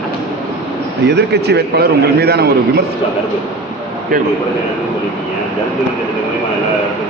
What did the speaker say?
எதிர்க்கட்சி வேட்பாளர் உங்கள் மீதான ஒரு விமர்சனம் கேட்கணும். சொல்லியிருக்கீங்க. ஜல்ஜீவன் திட்டத்து மூலியமா எல்லா இடத்துக்கும்.